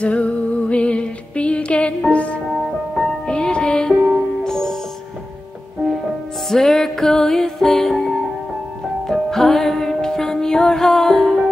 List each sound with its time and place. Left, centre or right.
0.0 s music: centre
2.5 s music: centre
3.3 s music: centre
6.5 s music: centre